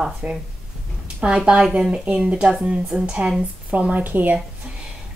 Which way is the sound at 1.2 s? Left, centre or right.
Centre.